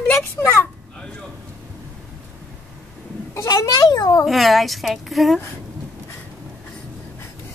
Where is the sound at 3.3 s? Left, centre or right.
Left.